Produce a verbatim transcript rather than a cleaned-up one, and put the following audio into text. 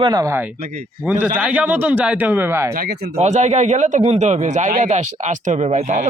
না ভাই। নাকি? গুনতে জায়গা মতন যাইতে হবে ভাই। জায়গা চিনতে হবে। অজায়গায় গেলে তো গুনতে হবে, হ্যাঁ, জায়গাতে আস- আসতে হবে ভাই, তাহলে।